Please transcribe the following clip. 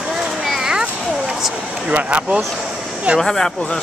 Apples. You want apples? Okay, we'll have apples in a